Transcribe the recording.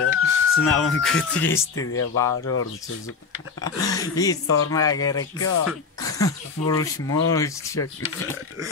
Sınavım kötü geçti diye bağırıyordu çocuk. Hiç sormaya gerek yok. Buruşmuş, çökmüş.